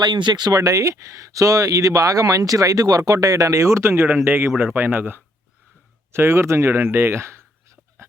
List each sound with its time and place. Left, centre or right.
0.5 s speech: right
4.0 s speech: right
6.1 s speech: right